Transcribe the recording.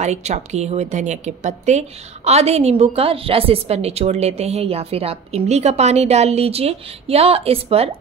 बारीक चॉप किए हुए धनिया के पत्ते, आधे नींबू का रस इस पर निचोड़ लेते हैं, या फिर आप इमली का पानी डाल लीजिए, या इस पर।